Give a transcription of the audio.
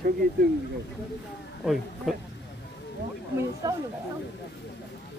저기 있던 거. 어이, 그, 어머, 싸우는 거야, 싸우는 거야.